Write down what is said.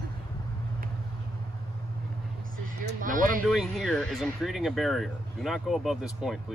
This is your Now what I'm doing here is I'm creating a barrier. Do not go above this point, please.